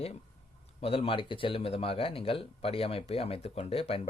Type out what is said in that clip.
முதல் மாடிக்கு செல்லும் விதமாக நீங்கள் படியமைப்பை அமைத்துக்கொண்டு பயன்படுத்த.